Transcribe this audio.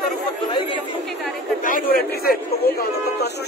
बनाई गई थी जम्मू के कार्यकर्ता। लेबोरेटरी से, तो वो कहाँ था? तब।